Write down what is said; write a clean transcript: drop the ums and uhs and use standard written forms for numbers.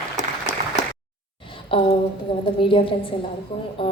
இங்கே வந்த media friends எல்லாருக்கும்.